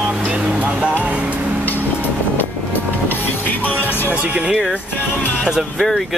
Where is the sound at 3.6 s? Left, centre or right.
Left.